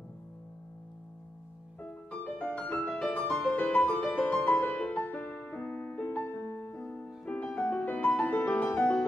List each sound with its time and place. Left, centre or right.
1.8 s music: centre
7.2 s music: centre
8.7 s music: centre